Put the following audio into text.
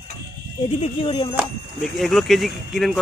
এটি বিক্রি করি আমরা। এগুলো কেজি কিনেন?